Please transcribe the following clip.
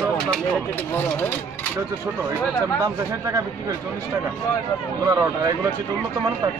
এটা হচ্ছে ছোট, এটা হচ্ছে আমি দাম 60 টাকা বিক্রি করি, 40 টাকা এগুলো রড। আর এগুলো হচ্ছে একটু উন্নত মানের, তার।